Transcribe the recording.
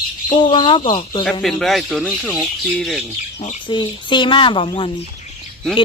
ปู่บ่มาบอกตัว ถ้าเป็นไปได้ตัวหนึงคือ64เลย 64 4มาบ่ม่วนนี่